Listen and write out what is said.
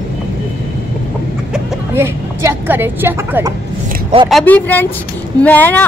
ये चेक करें, चेक करें। और अभी फ्रेंड्स मैं ना